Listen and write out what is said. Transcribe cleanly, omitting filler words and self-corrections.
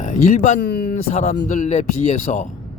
일반 사람들에 비해서.